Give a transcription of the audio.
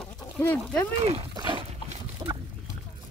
Let me.